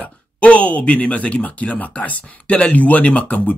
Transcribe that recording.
Oh, bien aimé, azalaki makila makasi. Tala liwa nde makambo.